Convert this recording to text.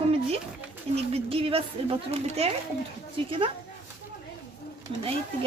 دي انك بتجيبي بس الباترون بتاعك وبتحطيه كده من اي اتجاه.